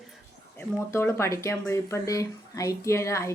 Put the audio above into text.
മൂത്തോള് പഠിക്കാൻ പോയി. ഇപ്പം എന്തേ ITI.